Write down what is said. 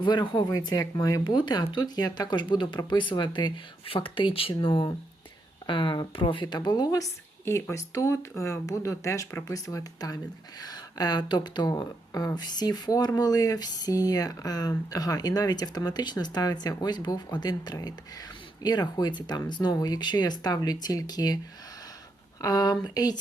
Вираховується, як має бути, а тут я також буду прописувати фактично profit або loss, і ось тут буду теж прописувати таймінг. Тобто всі формули, всі, ага, і навіть автоматично ставиться, ось був один трейд. І рахується там знову, якщо я ставлю тільки